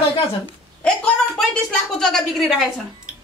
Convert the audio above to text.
कहाँ छन्? 1 करोड 35 लाखको जग्गा बिग्रिरहेछ।